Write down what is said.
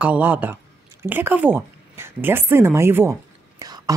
Калада. Для кого? Для сына моего.